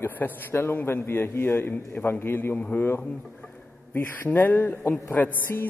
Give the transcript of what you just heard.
Feststellung, wenn wir hier im Evangelium hören, wie schnell und präzise.